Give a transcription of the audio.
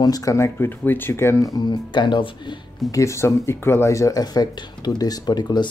Connect, with which you can kind of give some equalizer effect to this particular.